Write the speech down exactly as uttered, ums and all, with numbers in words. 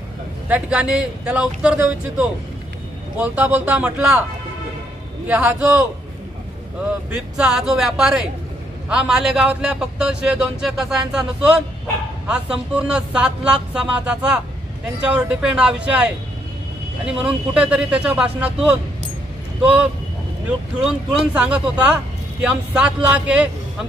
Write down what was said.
त्या ठिकाणी त्याला उत्तर देऊ इच्छितो. बोलता बोलता म्हटला की हा जो बीफचा हा जो व्यापार आहे हा मालेगावातल्या फक्त शे दोनशे कसायांचा नसून हा संपूर्ण सात लाख समाजाचा त्यांच्यावर डिपेंड हा विषय आहे. आणि म्हणून कुठेतरी त्याच्या भाषणातून तो खिळून खिळून सांगत होता की हम सात लाख है, हम.